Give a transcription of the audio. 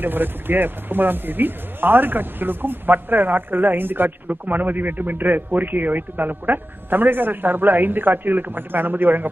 வரக்கூடிய 19ஆம் தேதி 6 காட்சிகளுக்கும் மற்ற நாட்கள்ல 5 காட்சிகளுக்கும் அனுமதி வேண்டும் என்ற கோரிக்கையை வைத்திருந்தாலும் கூட தமிழக அரசு சார்பில் 5 காட்சிகளுக்கு மட்டுமே அனுமதி வழங்க.